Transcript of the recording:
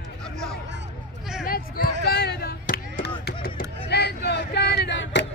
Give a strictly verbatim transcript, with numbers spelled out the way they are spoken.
Let's go Canada. Let's go Canada.